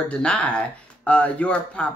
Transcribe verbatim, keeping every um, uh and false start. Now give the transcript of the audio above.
Deny uh, your pop.